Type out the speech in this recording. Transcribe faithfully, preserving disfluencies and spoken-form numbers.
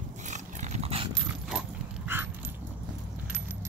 (no speech)